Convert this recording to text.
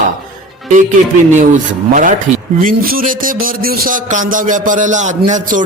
AKP news Marathi. Vinchur येथे भरदिवसा कांदा व्यापाऱ्याला अज्ञात चोर.